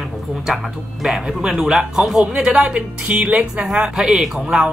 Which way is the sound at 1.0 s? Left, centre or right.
Centre.